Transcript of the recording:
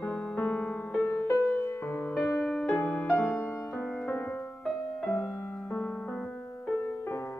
(no speech)